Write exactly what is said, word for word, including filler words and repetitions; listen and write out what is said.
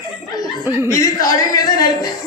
ఇది తాడి మీద నడితే.